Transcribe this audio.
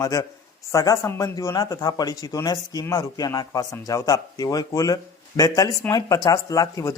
સગા સંબંધીઓના તથા પરિચિતોને સ્કીમમાં રૂપિયા નાખવા સમજાવતા તેઓએ કુલ 42.50 લાખથી વધુ.